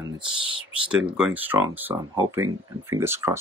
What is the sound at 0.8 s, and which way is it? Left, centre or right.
Speech, centre.